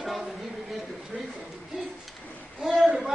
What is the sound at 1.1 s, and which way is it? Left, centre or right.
Speech, right.